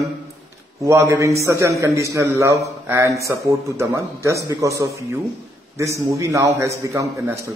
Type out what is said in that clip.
Who are giving such unconditional love and support to Daman. Just because of you, this movie now has become a national.